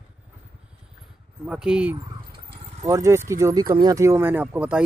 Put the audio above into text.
बाकी और जो इसकी जो भी कमियां थी वो मैंने आपको बताई।